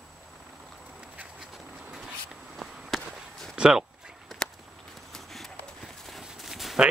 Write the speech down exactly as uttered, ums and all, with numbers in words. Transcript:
Settle.